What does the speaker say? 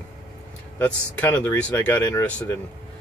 That's kind of the reason I got interested in